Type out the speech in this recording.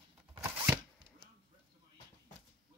Round trip to Miami.